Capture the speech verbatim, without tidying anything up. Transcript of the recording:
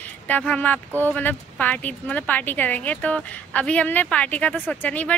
तब हम आपको मतलब पार्टी मतलब पार्टी करेंगे। तो अभी हमने पार्टी का तो सोचा नहीं, बट।